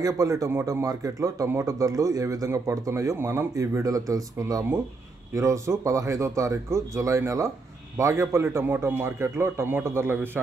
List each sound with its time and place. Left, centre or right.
0.0 s speech: right
3.2 s a man's voice: right
3.5 s speech: right
5.3 s a man's voice: right